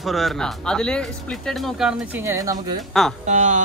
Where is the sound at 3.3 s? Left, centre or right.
Right.